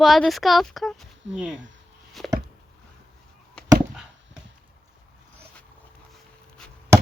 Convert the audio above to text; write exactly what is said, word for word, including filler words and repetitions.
Владискавка. Ні.